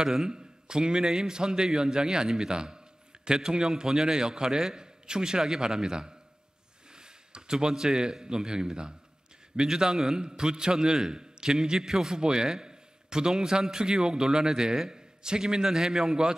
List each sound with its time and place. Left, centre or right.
0.0 s a man's voice: centre